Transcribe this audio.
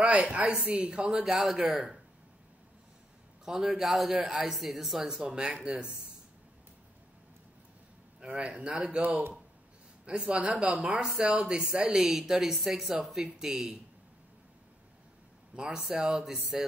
Right, I see Conor Gallagher. Conor Gallagher, I see. This one is for Magnus. All right, another go. Nice one. How about Marcel Desailly, 36 of 50? Marcel Desailly.